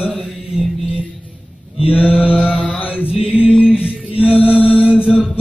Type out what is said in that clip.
Ya Aziz Ya.